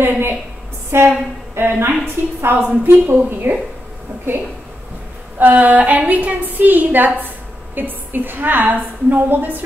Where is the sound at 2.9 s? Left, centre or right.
Right.